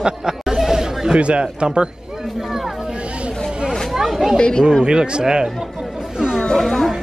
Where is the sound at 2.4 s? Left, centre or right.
Centre.